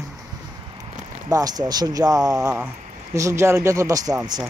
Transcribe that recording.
Basta, mi sono già arrabbiato abbastanza.